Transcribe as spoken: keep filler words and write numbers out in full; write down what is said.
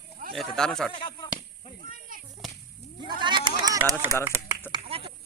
এই তো দারুণ শট, দারুণ শট, দারুণ শট।